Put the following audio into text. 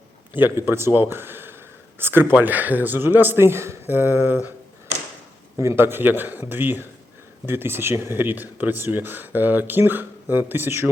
Як відпрацював скрипаль зозулястий. Він так як 2000 гріт працює. Кінг 1000.